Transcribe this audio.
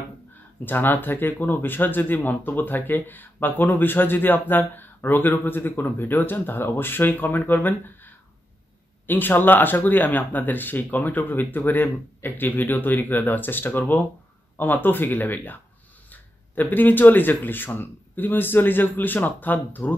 জানার থাকে, কোনো বিষয় যদি মন্তব্য থাকে বা কোনো বিষয় যদি আপনার রোগের উপর যদি কোনো ভিডিও চান, তাহলে অবশ্যই কমেন্ট করবেন। ইনশাল্লাহ আশা করি আমি আপনাদের সেই কমেন্টের উপর ভিত্তি করে একটি ভিডিও তৈরি করে দেওয়ার চেষ্টা করব। আমার তৌফিক ইল্লা বিল্লাহ। তো প্রিমেচুয়ার ইজাকুলেশন অর্থাৎ দ্রুত।